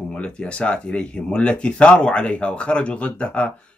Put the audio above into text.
والتي أساءت إليهم والتي ثاروا عليها وخرجوا ضدها.